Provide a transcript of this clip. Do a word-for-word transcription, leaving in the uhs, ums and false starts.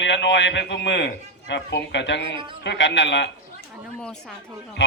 เหลือน้อยไปซุมือครับ ผมก็จังคือกันนั่นล่ะ อนุโมสาธุ